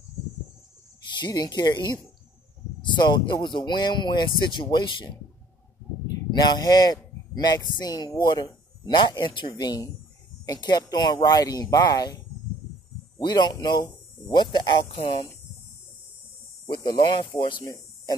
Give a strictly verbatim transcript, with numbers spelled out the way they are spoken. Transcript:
She didn't care either. So it was a win-win situation. Now, had Maxine Waters not intervened and kept on riding by, we don't know what the outcome with the law enforcement and